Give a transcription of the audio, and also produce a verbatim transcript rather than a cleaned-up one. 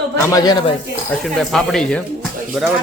આમાં છે ને ભાઈ અશ્વિનભાઈ, ફાફડી છે, બરાબર.